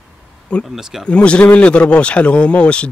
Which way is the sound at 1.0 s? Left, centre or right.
Centre.